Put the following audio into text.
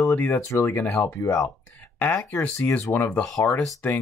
That's really going to help you out. Accuracy is one of the hardest things.